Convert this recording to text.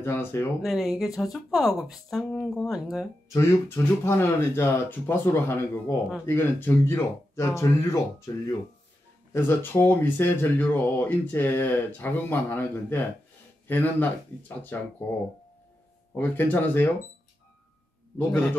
괜찮으세요? 네네, 이게 저주파하고 비슷한 거 아닌가요? 저주파는 이제 주파수로 하는 거고, 이거는 전기로, 전류로, 전류. 그래서 초미세 전류로 인체에 자극만 하는 건데, 해는 짜지 않고. 괜찮으세요? 높이도 네.